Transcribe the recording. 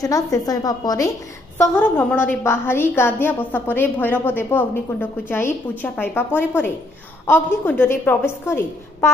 ଶେଷ ହେବା ପରେ ସହର ଭ୍ରମଣରେ ବାହାରି ଗାଦିଆ ବସା ପରେ ଭୈରବ ଦେବ ଅଗ୍ନିକୁଣ୍ଡକୁ ଯାଇ ପୂଜା ପାଇବା ପରେ ପରେ ଅଗ୍ନିକୁଣ୍ଡରେ ପ୍ରବେଶ କରି।